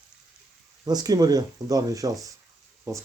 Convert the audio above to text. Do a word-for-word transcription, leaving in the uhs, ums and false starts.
На скімері в даний час.